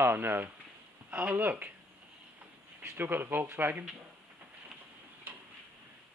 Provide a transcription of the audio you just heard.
Oh no. Oh look. You still got a Volkswagen?